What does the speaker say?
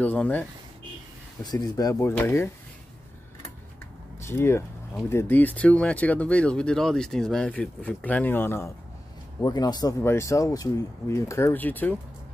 On that. Let's see these bad boys right here. Yeah, we did these two, man. Check out the videos. We did all these things, man. If you're planning on working on stuff by yourself, which we encourage you to.